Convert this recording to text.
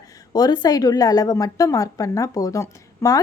ஒரு சைடு உள்ள அளவை மட்டும் மார்க் பண்ணால் போதும். மார்க்.